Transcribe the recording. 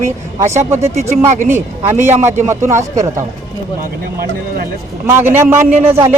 अशा पद्धतीची मागणी आम्ही या माध्यमातून आज करत आहोत. मागण्या मान्य न झाल्यास? मागण्या मान्य न झाल्या.